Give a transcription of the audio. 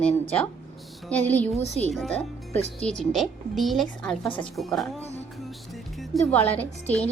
വെച്ചാൽ ഞാനിതിൽ യൂസ് ചെയ്യുന്നത് പ്രസ്റ്റീജിന്റെ deluxe alpha such കുക്കറാണ്. ഇത് വളരെ സ്റ്റെയിൻലെസ്.